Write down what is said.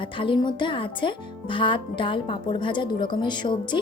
আর থালির মধ্যে আছে ভাত, ডাল, পাঁপড় ভাজা, দু রকমের সবজি।